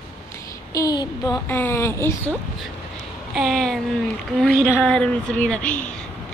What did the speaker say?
Y eso. ¿Cómo era? Ahora me se olvida.